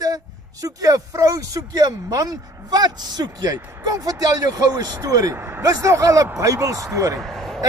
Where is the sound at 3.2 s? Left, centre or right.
Right.